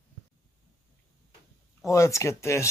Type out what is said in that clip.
Let's get this